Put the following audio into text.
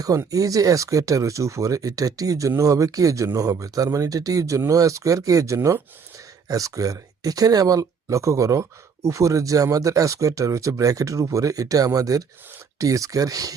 এখন এই যে স্কোয়ারটা রয়েছে উপরে, এটা টি এর জন্য হবে, কে এর জন্য হবে। তার মানে এটা টি এর জন্য স্কোয়ার, কে এর জন্য স্কোয়ার। এখানে আবার লক্ষ্য করো, উপরে যে আমাদের স্কোয়ারটা রয়েছে ব্র্যাকেটের উপরে, এটা আমাদের টি স্কোয়ার।